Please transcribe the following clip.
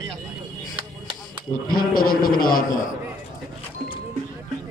ఉత్కంఠభరితమైన ఆట.